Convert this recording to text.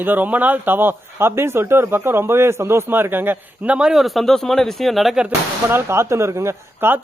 இதை ரொம்ப நாள் தவம் அப்படின்னு சொல்லிட்டு ஒரு பக்கம் ரொம்பவே சந்தோஷமா இருக்காங்க. இந்த மாதிரி ஒரு சந்தோஷமான விஷயம் நடக்கிறதுக்கு ரொம்ப நாள் காத்துன்னு இருக்குங்க. காத்து.